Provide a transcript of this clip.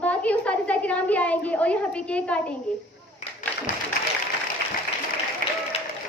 बाकी उस्ताद किराम भी आएंगे और यहाँ पे केक काटेंगे।